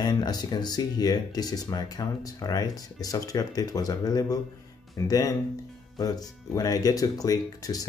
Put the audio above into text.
And as you can see here, this is my account. All right, a software update was available, and then, but when I get to click to